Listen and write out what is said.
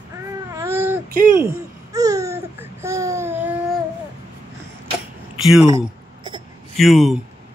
Q. Q. Q.